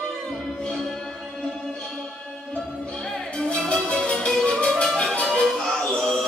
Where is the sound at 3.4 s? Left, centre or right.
Centre.